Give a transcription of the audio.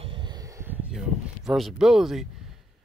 Your versatility.